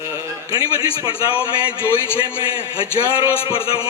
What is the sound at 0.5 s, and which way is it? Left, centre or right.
Speech, right.